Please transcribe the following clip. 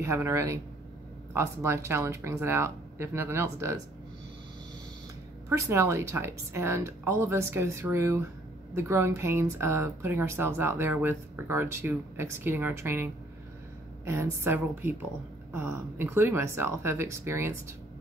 You haven't already. Austin Life Challenge brings it out, if nothing else does. Personality types, and all of us go through the growing pains of putting ourselves out there with regard to executing our training. And several people, including myself, have experienced